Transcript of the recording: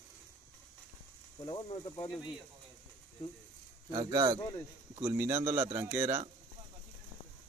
Por la no está pagando Acá, culminando la tranquera.